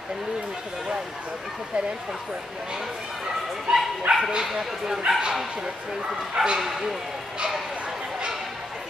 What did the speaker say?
And move them to the right and put that entrance where it belongs. Well, today's not the day to be teaching it, today's the day to be doing it.